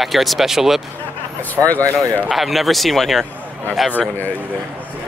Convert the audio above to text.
Backyard special lip? As far as I know, yeah. I have never seen one here. Ever. Seen one yet either.